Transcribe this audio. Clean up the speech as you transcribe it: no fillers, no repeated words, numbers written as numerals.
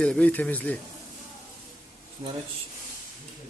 Kelebeği temizliği. Şimdi araç.